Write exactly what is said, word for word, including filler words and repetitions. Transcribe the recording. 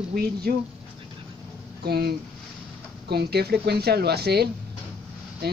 Will you? ¿Con, con qué frecuencia lo hace él?